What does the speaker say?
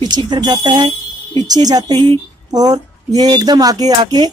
पीछे की तरफ जाता है, पीछे जाते ही और ये एकदम आगे आके।